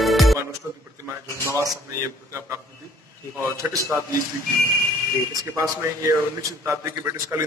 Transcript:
भगवान विष्णु की प्रतिमा है जो नवाज से हमें ये प्रतिमा प्राप्त हुई थी और छठी शताब्दी ईस्वी की। इसके पास में ये 19वीं शताब्दी की ब्रिटिश कालीन।